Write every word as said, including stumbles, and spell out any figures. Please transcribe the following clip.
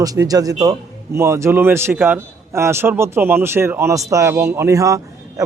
নির্যাতিত, জুলুমের শিকার, সর্বত্র মানুষের অনাস্থা এবং অনীহা।